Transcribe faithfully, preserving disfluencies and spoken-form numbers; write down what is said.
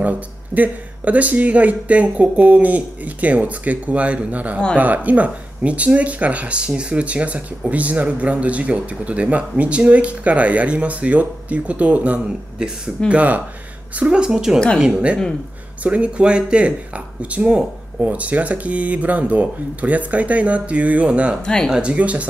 らう。で、私が一点ここに意見を付け加えるならば、はい、今道の駅から発信する茅ヶ崎オリジナルブランド事業ということで、まあ、道の駅からやりますよっていうことなんですが、うん、それはもちろんいいのね。はい、うん、それに加えて、あ、うちも茅ヶ崎ブランド取り扱いたいなっていうような、はい、あ、事業者さ